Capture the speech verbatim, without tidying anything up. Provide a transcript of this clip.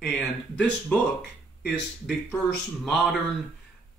And this book is the first modern